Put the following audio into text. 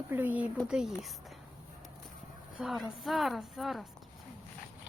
Їй буде їсти. Зараз, зараз, зараз.